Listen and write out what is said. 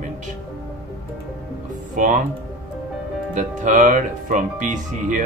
From the third from PC here.